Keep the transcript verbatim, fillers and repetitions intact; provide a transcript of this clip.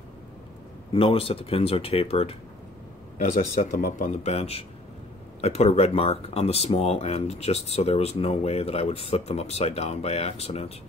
Notice that the pins are tapered. As I set them up on the bench, I put a red mark on the small end just so there was no way that I would flip them upside down by accident.